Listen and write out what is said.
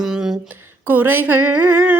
குறைகள்.